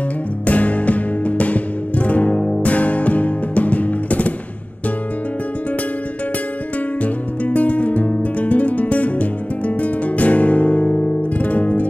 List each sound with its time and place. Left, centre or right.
0.5 s music: left
7.0 s music: left